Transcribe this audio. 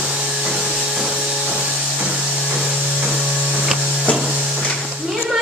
Me and my